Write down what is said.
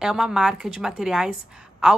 É uma marca de materiais